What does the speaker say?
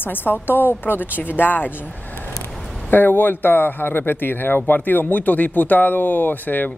Faltou produtividade? Eu volto a repetir, é um partido muito disputado.